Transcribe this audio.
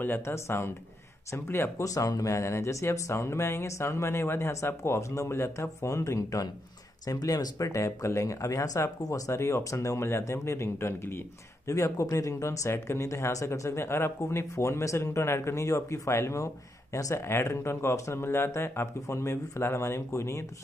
मिल जाता है sound. Simply आपको साउंड में आ जाना है। जैसे आप साउंड में आएंगे, साउंड में आने के बाद यहाँ से आपको ऑप्शन मिल जाता है phone ringtone. Simply हम इस पर टैप कर लेंगे। अब यहाँ से आपको बहुत सारे ऑप्शन मिल जाते हैं अपनी रिंगटोन के लिए। जो भी आपको अपनी रिंगटोन सेट करनी है तो यहाँ से कर सकते हैं। अगर आपको अपनी फ़ोन में से रिंगटोन ऐड करनी है जो आपकी फाइल में हो, यहाँ से ऐड रिंगटोन का ऑप्शन मिल जाता है। आपके फ़ोन में भी फिलहाल हमारे में कोई नहीं है तो।